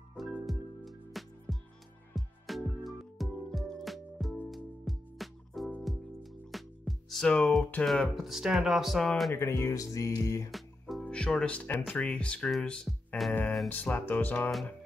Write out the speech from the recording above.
So to put the standoffs on, you're going to use the shortest M3 screws and slap those on.